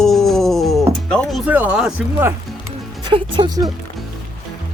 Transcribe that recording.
나와보세요. 아, 정말. 잠시만.